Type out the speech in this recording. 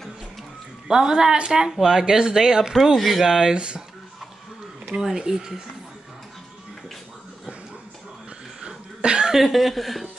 What was that again? Well, I guess they approve, you guys. I want to eat this.